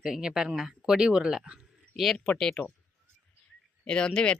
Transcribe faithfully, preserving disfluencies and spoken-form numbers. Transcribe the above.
இங்கே பாருங்கள், கொடி உருளை, ஏர் பொட்டேட்டோ. இதை வந்து.